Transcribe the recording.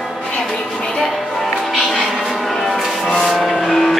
Okay, we made it. We made it.